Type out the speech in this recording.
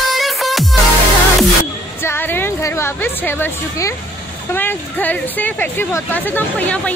हम जा रहे हैं घर वापस, 6 बज चुके हैं। हमारे घर से फैक्ट्री बहुत पास है तो हम पहिया।